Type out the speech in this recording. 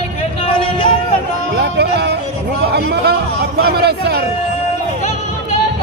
Plateau A, Nongo Amaxa ak Famara Sarr.